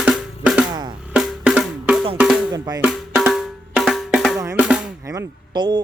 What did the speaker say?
เวลา มันบ่ต้องโป่งเกินไป บ่ต้องให้มันมอง ให้มันโต